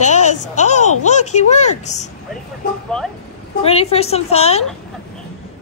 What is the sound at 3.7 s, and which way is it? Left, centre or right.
Speech, centre.